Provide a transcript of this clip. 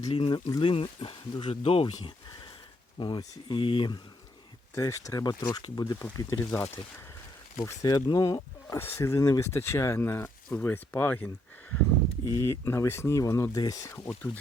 Дуже довгі. Ось, і теж треба трошки буде попідрізати. Бо все одно сили не вистачає на весь пагін. І навесні воно десь отут.